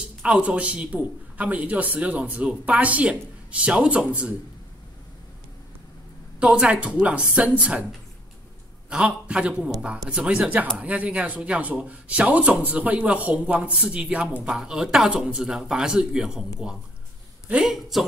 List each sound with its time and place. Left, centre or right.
0.2 s speech: centre
6.4 s speech: centre
8.9 s speech: centre
17.5 s speech: centre